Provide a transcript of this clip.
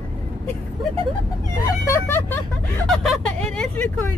It is recording.